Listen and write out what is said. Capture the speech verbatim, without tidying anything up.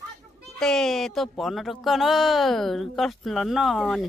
Tê tôi bỏ nó được con ơi, có nó nó.